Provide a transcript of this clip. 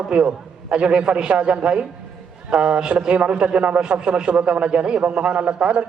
প্রিয় একজন রেফারি শাহজাহান ভাই, আসলে সেই মানুষটার জন্য আমরা সবসময় শুভকামনা জানাই এবং মহান আল্লাহ তাআলার।